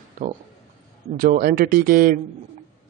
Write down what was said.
तो जो एंटिटी के।